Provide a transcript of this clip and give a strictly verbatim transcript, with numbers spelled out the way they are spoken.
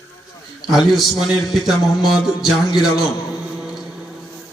আলী উসমানের পিতা মোহাম্মদ জাহাঙ্গীর আলম।